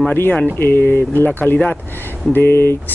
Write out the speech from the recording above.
Mermarían la calidad de